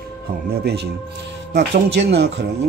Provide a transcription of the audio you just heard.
好，没有变形。那中间呢，可能因